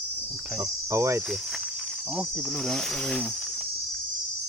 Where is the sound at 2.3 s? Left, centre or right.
Centre.